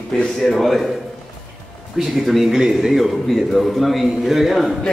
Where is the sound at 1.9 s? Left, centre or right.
Centre.